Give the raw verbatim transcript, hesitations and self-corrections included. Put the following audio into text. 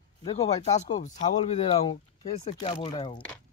देखो भाई ताश को साबल भी दे रहा हूँ, फिर से क्या बोल रहे हो।